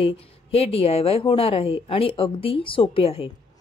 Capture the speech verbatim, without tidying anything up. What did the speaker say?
हे D I Y होणार आहे आणि अगदी सोपे आहे.